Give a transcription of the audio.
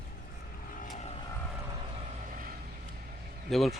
দেখুন।